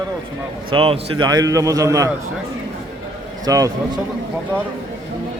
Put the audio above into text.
Olsun abi. Sağ ol, size de hayırlı Ramazanlar. Gelsin. Sağ ol. Nasıl pazar?